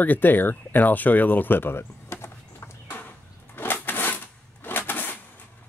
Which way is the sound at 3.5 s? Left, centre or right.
Left.